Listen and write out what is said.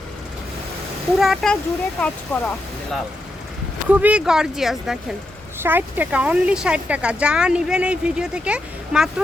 পুরাটা জুড়ে কাজ করা, লাল, খুবই গর্জিয়াস। দেখেন 60 টাকা, অনলি 60 টাকা। যা নিবেন এই ভিডিও থেকে মাত্র।